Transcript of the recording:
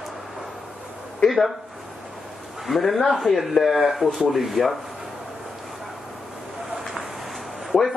إذن من الناحية الأصولية.